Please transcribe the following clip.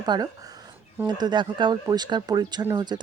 পারো। তো দেখো কেমন পরিষ্কার পরিচ্ছন্ন হচ্ছে।